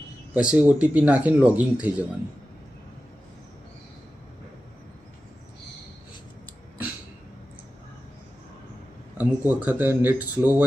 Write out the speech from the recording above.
પછી ઓટીપી નાખીને લોગિન થઈ જવાનું. અમુક વખત નેટ સ્લો હોય.